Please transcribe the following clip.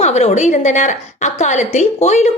அவரோடு இருந்தனர். அக்காலத்தில் கோயிலுக்கு.